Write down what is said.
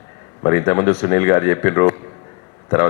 మరి ఇంతకుముందు సునీల్ గారు చెప్పినారు, తర్వాత.